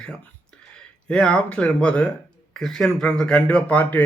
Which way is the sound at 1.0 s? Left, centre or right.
Centre.